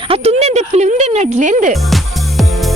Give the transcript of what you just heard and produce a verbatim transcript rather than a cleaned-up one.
ಆ ತುಂದೆನ್ ದೆಪ್ಪಲಿ ಉಂದೆನ್ ನಡ್ಲೆಂದು.